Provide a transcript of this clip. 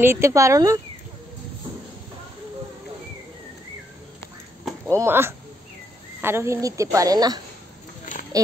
নিতে পারো না? ও মা, আরোহী নিতে পারে না।